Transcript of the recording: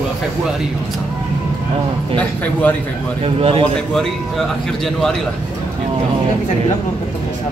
Februari kalau nggak salah. Oh, oke. Februari. Februari. Awal Februari, akhir Januari lah. Gitu. Oh, Ini bisa dibilang belum ketemu.